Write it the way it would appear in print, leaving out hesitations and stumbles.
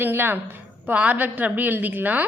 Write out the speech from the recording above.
சரிங்களா? இப்போ R vector அப்படி எழுதிக்கலாம்.